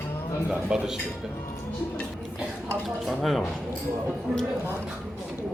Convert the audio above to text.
근데 안 받으시겠대? 짠하게 맛있어.